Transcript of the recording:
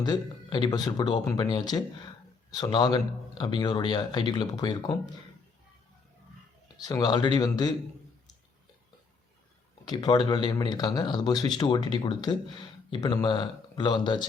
வந்து ID password போட்டு open பண்ணியாச்சு. ஸோ நாகன் அப்படிங்கிறவருடைய ஐடிக்குள்ளே இப்போ போயிருக்கோம். ஸோ இவங்க ஆல்ரெடி வந்து okay product wallet earn பண்ணியிருக்காங்க. அதுபோல் ஸ்விட்ச் டு ஓடிடி கொடுத்து இப்போ நம்ம உள்ளே வந்தாச்சு.